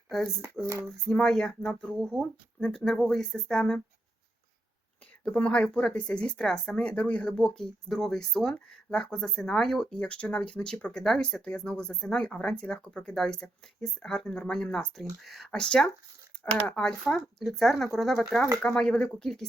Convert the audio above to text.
Знімає напругу нервової системи, допомагає впоратися зі стресами, дарує глибокий здоровий сон, легко засинаю, і якщо навіть вночі прокидаюся, то я знову засинаю, а вранці легко прокидаюся із гарним нормальним настроєм. А ще альфа, люцерна, королева трав, яка має велику кількість.